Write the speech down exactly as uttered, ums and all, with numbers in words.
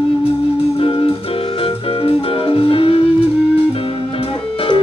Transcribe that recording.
(no speech)